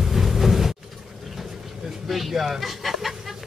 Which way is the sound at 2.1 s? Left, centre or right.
Centre.